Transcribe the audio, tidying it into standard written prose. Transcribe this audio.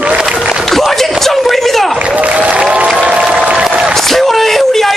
거짓 정부입니다. 세월호에 우리 아이.